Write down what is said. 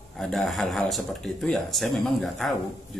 Ada hal-hal seperti itu ya saya memang nggak tahu.